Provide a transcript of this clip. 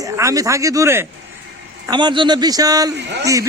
আমি থাকি দূরে, আমার জন্য বিশাল কি।